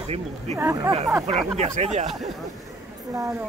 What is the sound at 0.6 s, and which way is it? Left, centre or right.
Speech, centre.